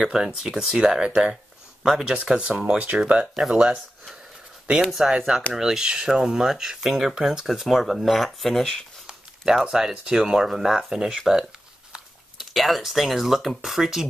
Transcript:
Fingerprints, you can see that right there. Might be just because of some moisture, but nevertheless, the inside is not going to really show much fingerprints because it's more of a matte finish. The outside is too more of a matte finish, but yeah, this thing is looking pretty